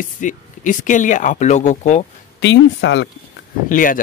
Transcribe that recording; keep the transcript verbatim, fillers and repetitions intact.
इस, इसके लिए आप लोगों को तीन साल लिया जाता।